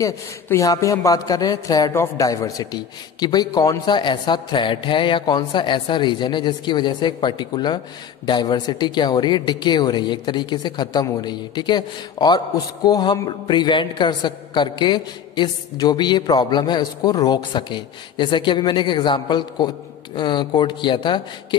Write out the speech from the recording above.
है, तो यहाँ पे हम बात कर रहे हैं threat of diversity कि भाई कौन सा ऐसा थ्रेट है या कौन सा ऐसा रीजन है जिसकी वजह से एक पर्टिकुलर डाइवर्सिटी क्या हो रही है, डिके हो रही है, एक तरीके से ख़त्म हो रही है। ठीक है, और उसको हम प्रिवेंट करके इस जो भी ये प्रॉब्लम है उसको रोक सकें। जैसा कि अभी मैंने एक एग्जाम्पल कोट किया था कि।